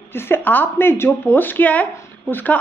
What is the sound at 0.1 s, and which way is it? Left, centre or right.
A woman's voice, left.